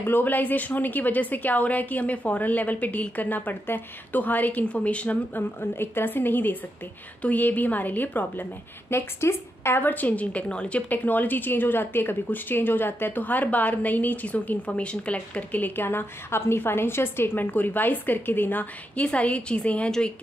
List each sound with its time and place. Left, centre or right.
0.0 s a woman's voice: left
5.6 s a woman's voice: left
8.9 s a woman's voice: left; by 19.9 s centre